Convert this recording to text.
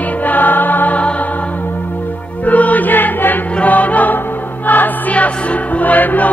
Fluyen del trono hacia su pueblo.